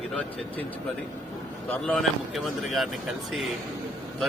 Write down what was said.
ఈరోజు చర్చించుకొని త్వరలోనే ముఖ్యమంత్రి గారిని కలిసి.